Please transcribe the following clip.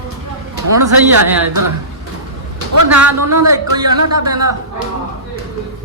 ہن صحیح آئے آ ایدھر۔ اوہ ناں دوناں دا اکو ہی آ نا ڈھابیاں دا۔